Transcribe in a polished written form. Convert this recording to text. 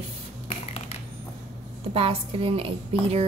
The basket and egg beater.